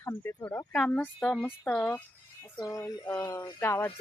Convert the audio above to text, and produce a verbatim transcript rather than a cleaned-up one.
थांबते थोडं. काम नसतं, मस्त असं अं, गावात.